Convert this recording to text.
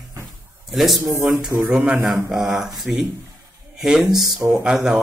Let's move on to Roman number 3. Hence or otherwise.